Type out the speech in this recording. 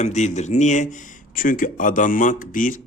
Değildir. Niye? Çünkü adanmak bir